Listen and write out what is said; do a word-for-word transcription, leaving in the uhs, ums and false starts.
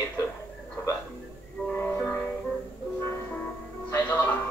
Itu. Coba. Saya coba, Pak.